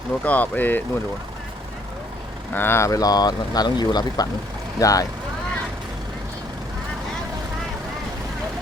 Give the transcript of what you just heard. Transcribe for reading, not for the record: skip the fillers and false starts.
นู้นก็ไปนู่นอยู่ ไปรอร้านน้องยิวรอพี่ปันยาย